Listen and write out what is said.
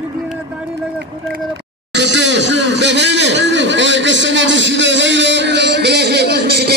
کٽيو ته وئي. ۽ قسم مرشد وئي.